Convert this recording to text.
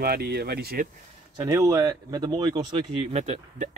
Waar die zit. Zijn heel met een mooie constructie met de